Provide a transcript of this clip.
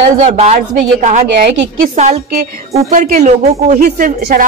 और बार्स में ये कहा गया है कि 21 साल के ऊपर के लोगों को ही सिर्फ शराब।